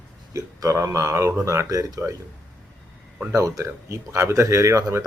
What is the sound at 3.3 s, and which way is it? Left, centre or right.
Speech, right.